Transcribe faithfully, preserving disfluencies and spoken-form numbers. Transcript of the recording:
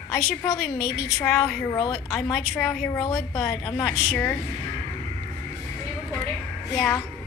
I should probably maybe try out heroic. I might try out heroic, but I'm not sure. Are you recording? Yeah.